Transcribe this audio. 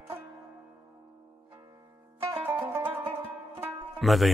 ماذا؟